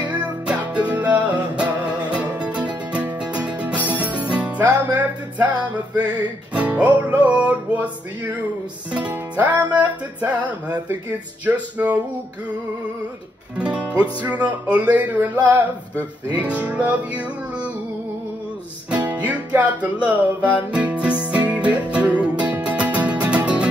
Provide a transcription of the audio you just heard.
You've got the love. Time after time I think, oh Lord, what's the use? Time after time I think it's just no good. But sooner or later in life, the things you love you lose. You got the love I need to see me through.